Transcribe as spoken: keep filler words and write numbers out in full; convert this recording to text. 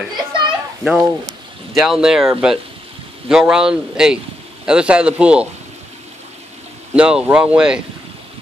This side? No, down there, but go around. Hey, other side of the pool. No, wrong way.